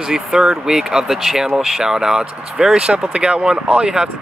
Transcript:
The third week of the channel shoutouts. It's very simple to get one. All you have to